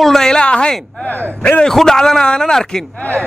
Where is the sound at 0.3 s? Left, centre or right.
Left.